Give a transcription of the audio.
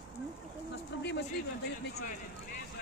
У нас проблемы с выбором, дает мяч.